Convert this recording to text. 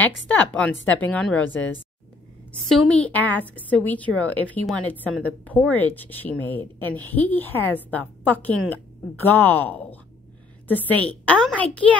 Next up on Stepping on Roses, Sumi asked Souichiro if he wanted some of the porridge she made, and he has the fucking gall to say, oh my god,